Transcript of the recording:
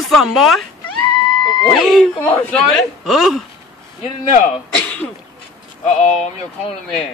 Something, boy. Wait, come on, shorty. Ooh. Get enough. Uh-oh, I'm your corner man.